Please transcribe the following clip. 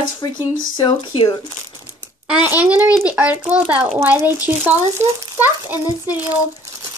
That's freaking so cute. And I am going to read the article about why they choose all this stuff in this video.